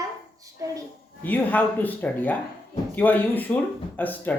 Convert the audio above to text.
Study. You have to study, हा, किंवा you should study.